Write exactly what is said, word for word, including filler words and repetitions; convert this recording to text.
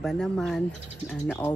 Iba naman, uh, na.